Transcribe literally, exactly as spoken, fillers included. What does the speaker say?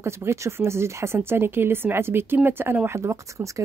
كتبغي تشوف مسجد الحسن الثاني، كاين اللي سمعت به كما حتى أنا واحد الوقت كنت.